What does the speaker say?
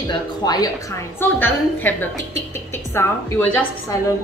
The quiet kind, so it doesn't have the tick tick tick tick sound. It will just silent.